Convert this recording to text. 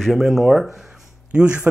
Menor e os